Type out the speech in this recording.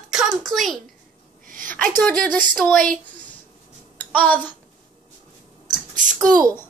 Come clean. I told you the story of school.